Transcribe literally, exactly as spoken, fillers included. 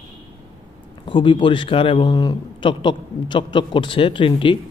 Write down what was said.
খুবই পরিষ্কার এবং চকচক চকচক করছে ট্রেনটি।